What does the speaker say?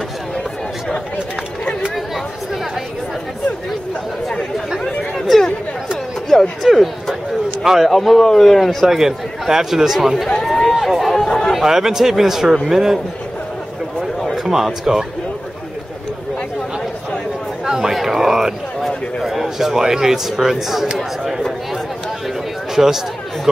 Dude. Yo, dude. Alright, I'll move over there in a second. After this one. Alright, I've been taping this for a minute. Come on, let's go. Oh my god. This is why I hate sprints. Just go.